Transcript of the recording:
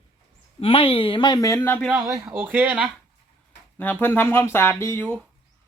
ไม่เหม็นนะพี่น้องเอ้ย โอเคนะ นะครับ เพิ่นทำความสะอาดดีอยู่